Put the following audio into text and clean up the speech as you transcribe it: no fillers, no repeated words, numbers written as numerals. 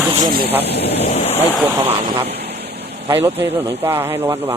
เพื่อนๆเลยครับ ไม่ควรประมาทนะครับ ใช้รถใช้ถนนก็ให้ระมัดระวัง